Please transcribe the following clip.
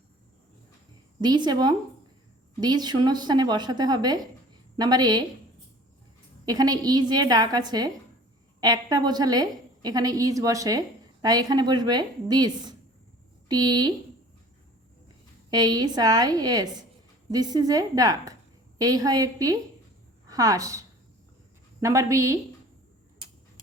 This এবং this শূন্যস্থানে বসাতে হবে। নাম্বার এ, এখানে is a ডাক আছে, একটা বোঝালে এখানে ইজ বসে, তাই এখানে বসবে this, THIS, this is a duck, এই হয় একটি হাঁস। Number B.